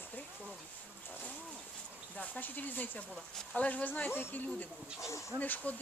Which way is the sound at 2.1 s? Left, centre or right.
Left.